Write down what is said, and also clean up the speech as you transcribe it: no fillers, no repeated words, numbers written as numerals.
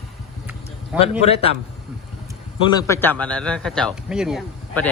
ผู้ได้ตำมึงนึงไปจำอันนั้นนะข้าเจ้า ไม่ใช่ดู ปลาแด